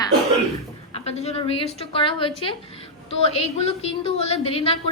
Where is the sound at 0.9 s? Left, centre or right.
Centre.